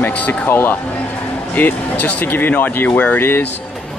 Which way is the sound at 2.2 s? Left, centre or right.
Left.